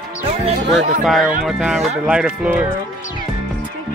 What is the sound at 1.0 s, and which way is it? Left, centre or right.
Speech, centre.